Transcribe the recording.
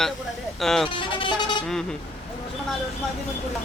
ஆ ம். 3 வருஷமா 4 வருஷமா அக்ரிமெண்ட்.